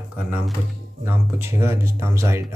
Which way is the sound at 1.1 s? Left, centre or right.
Centre.